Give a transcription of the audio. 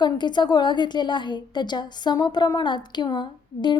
कणकेचा गोळा घेतलेला आहे त्याच्या समप्रमाणात किंवा 1.5.